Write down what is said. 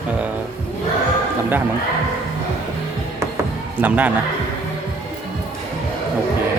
ดำด้านมั้ง ดำด้านนะ โอเค